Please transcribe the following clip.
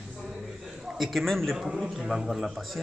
Et que même le public, il va avoir la patience.